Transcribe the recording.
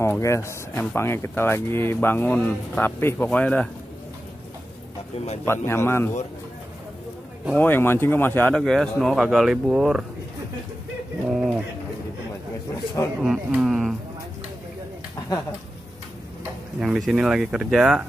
Oh guys, empangnya kita lagi bangun rapih pokoknya dah. Cepat nyaman. Oh, yang mancingnya masih ada guys, no kagak libur. Oh. Yang di sini lagi kerja.